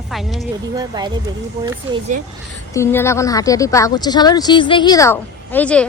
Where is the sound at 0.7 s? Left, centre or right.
Centre.